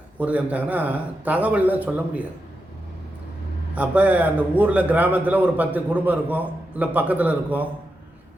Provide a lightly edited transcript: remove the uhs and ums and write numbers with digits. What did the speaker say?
உறுதியாக இருந்தாங்கன்னா தகவலில் சொல்ல முடியாது. அப்போ அந்த ஊரில் கிராமத்தில் ஒரு 10 குடும்பம் இருக்கும், இல்லை பக்கத்தில் இருக்கும்.